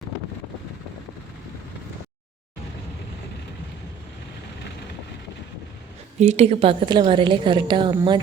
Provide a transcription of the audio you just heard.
வீட்டுக்கு பக்கத்தில் வரையிலே கரெக்டாக அம்மா.